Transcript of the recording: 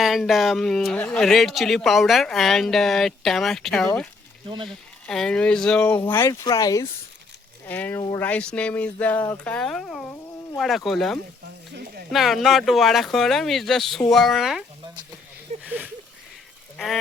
And red chili powder and tomato and with white rice, and rice name is the Vada Kolam. No, not Vada Kolam, it's the Suvarna.